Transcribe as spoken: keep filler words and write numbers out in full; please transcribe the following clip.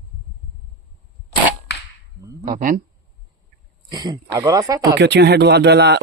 Tá vendo? Agora acertaram. Porque eu tinha regulado ela.